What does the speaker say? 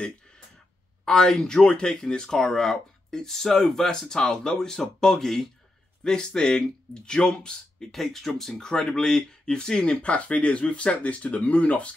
I enjoy taking this car out. It's so versatile. Though it's a buggy, this thing jumps. It takes jumps incredibly. You've seen in past videos, we've sent this to the moon off.